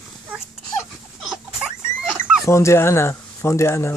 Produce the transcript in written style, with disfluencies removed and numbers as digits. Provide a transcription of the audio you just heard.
Von der Anna. Von der Anna.